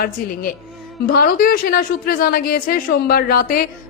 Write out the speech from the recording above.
দার্জিলিংয়ে। ভারতীয় সেনা সূত্রে জানা গিয়েছে, সোমবার রাতে